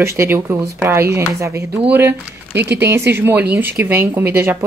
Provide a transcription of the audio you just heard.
Esteril que eu uso pra higienizar verdura. E aqui tem esses molhinhos que vêm em comida japonesa.